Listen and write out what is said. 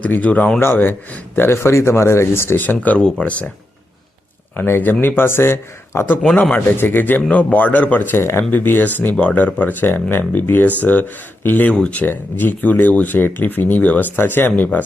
ત્રીજું રાઉન્ડ આવે ત્યારે ફરી તમારે રજિસ્ટ્રેશન કરવું પડશે. અને જેમની પાસે, આ તો કોના માટે છે કે જેમનો બોર્ડર પર છે, એમબીબીએસની બોર્ડર પર છે, એમને એમબીબીએસ લેવું છે, જીક્યુ લેવું છે, એટલી ફીની વ્યવસ્થા છે એમની પાસે.